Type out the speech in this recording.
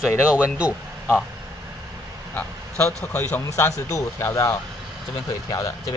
水那个温度啊，它可以从30度调到这边可以调的，这边。